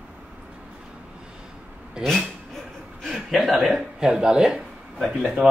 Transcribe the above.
Ok. Helt ærlig. Helt ærlig. Det er ikke lett å